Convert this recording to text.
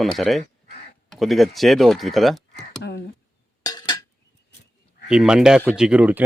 ఉన్నా సరే కొద్దిగా చేదు అవుతుంది కదా. అవును. ఈ మండాకు జిగురు ఉడికిన.